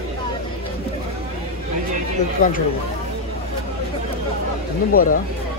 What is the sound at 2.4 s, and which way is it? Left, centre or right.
Speech, left.